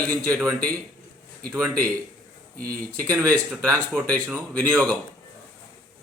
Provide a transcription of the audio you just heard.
కలిగించేటువంటి ఇటువంటి ఈ chicken waste transportation వినియోగం.